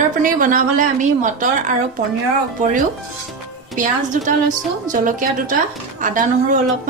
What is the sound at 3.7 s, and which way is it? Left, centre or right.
Speech, right.